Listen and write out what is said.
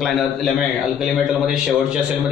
Element alkali मेटलमध्ये शेवटच्या सेलमध्ये.